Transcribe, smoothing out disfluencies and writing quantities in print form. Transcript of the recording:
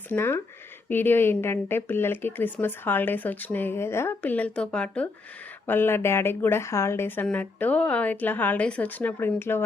నా వీడియో ఏంటంటే పిల్లలకి క్రిస్మస్ హాలిడేస్ వచ్చినాయి కదా, పిల్లలతో పాటు వాళ్ళ డాడీకి కూడా హాలిడేస్ అన్నట్టు. ఇట్లా హాలిడేస్ వచ్చినప్పుడు ఇంట్లో.